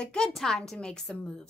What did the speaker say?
A good time to make some moves.